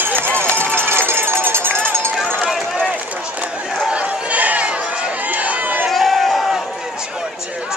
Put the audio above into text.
First down.